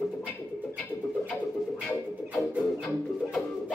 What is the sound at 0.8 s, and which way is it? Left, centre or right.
Music, centre.